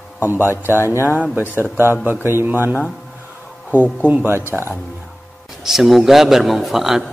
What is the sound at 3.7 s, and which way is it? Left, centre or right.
Speech, left.